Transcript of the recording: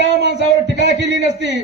त्या माणसावर टीका केली नसती.